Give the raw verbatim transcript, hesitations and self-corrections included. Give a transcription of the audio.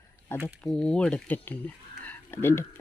അത് പൂവെടുത്തിട്ടുണ്ട്. അതിന്റെ.